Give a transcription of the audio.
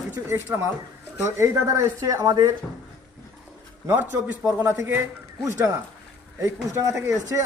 কিছু এক্সট্রা মাল। তো এই দাদারা এসছে আমাদের নর্থ 24 পরগনা থেকে কুশডাঙ্গা, এই কুশডাঙ্গা থেকে এসছে।